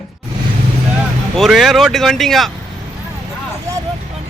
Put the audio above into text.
ஒரே ரோட்டுக்கு வந்துட்டீங்க.